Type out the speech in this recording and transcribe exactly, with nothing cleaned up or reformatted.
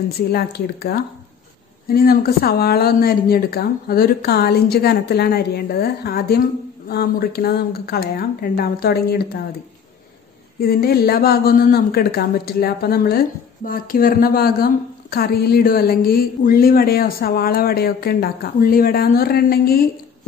കൺസിസ്റ്റൻസിയിലാക്കിയെടുക്കുക. ഇനി നമുക്ക് സവാള ഒന്ന് അരിഞ്ഞെടുക്കാം. അതൊരു കാലിഞ്ച് കനത്തിലാണ് അരിയേണ്ടത്. ആദ്യം മുറിക്കണത് നമുക്ക് കളയാം, രണ്ടാമത്തെ തുടങ്ങി എടുത്താൽ മതി. ഇതിന്റെ എല്ലാ ഭാഗമൊന്നും നമുക്ക് എടുക്കാൻ പറ്റില്ല. അപ്പം നമ്മൾ ബാക്കി വരുന്ന ഭാഗം കറിയിലിടുക, അല്ലെങ്കിൽ ഉള്ളിവടയോ സവാള വടയോ ഒക്കെ ഉണ്ടാക്കാം. ഉള്ളിവട എന്ന് പറഞ്ഞിട്ടുണ്ടെങ്കിൽ